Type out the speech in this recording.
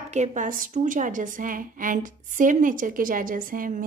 आपके पास two charges हैं and same nature के चार्जेस हैं।